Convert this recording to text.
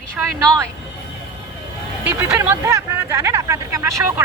বিষয় নয়। ডিপিপির মধ্যে আপনারা জানেন, আপনাদেরকে আমরা শো করে।